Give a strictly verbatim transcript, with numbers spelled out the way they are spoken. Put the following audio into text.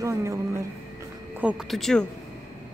Oynuyor bunları. Korkutucu.